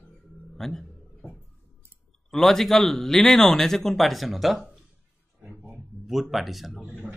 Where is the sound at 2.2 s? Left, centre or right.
Centre.